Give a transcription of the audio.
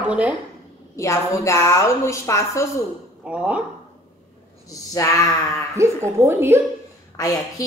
Né? E a vogal no espaço azul. Ó. Já. Ih, ficou bonito. Aí aqui.